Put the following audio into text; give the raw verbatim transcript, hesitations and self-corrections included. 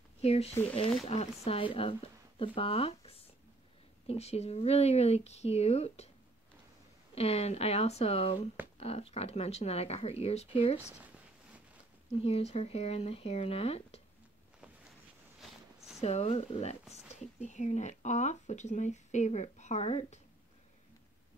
Here she is outside of the box. I think she's really, really cute. And I also uh, forgot to mention that I got her ears pierced. And here's her hair in the hairnet. So let's take the hairnet off, which is my favorite part.